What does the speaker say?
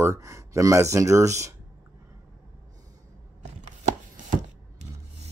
The Messengers.